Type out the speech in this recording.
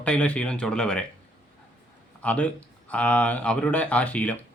ചൊട്ടയിലെ ശീലം ചുടല വരെ, അത് അവരുടെ ആ ശീലം.